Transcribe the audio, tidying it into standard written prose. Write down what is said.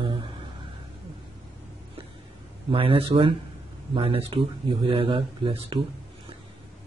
-1 -2, ये हो जाएगा +2।